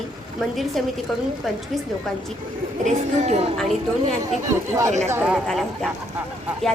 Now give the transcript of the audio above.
मंदिर समितीकडून 25 लोकांची रेस्क्यू टीम आणि दोन यांत्रिक बोटी तैनात करण्यात आल्या होत्या. या.